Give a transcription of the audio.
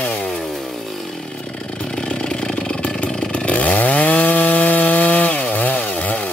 (no speech)